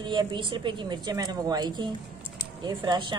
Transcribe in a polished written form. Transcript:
लिए 20 रुपए की मिर्चें मैंने मंगवाई थी, ये फ्रेश।